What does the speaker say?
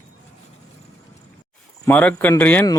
மரக்கன்று எண்.